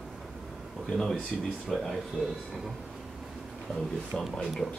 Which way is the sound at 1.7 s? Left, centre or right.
Centre.